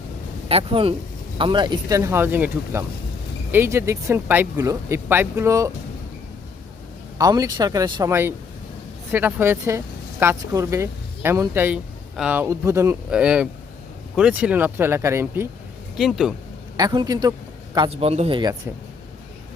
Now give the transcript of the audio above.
এখন আমরা ইস্টার্ন হাউজিংয়ে ঢুকলাম। এই যে দেখছেন পাইপগুলো, এই পাইপগুলো আওয়ামী লীগ সরকারের সময় সেট আপ হয়েছে, কাজ করবে এমনটাই উদ্বোধন করেছিলেন অত্র এলাকার এমপি। কিন্তু এখন কিন্তু কাজ বন্ধ হয়ে গেছে।